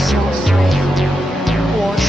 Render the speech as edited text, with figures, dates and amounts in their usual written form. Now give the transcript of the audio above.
Rain.